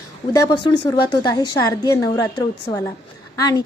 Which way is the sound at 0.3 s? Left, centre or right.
Centre.